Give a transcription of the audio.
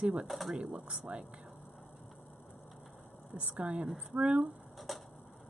See what 3 looks like. This guy in through.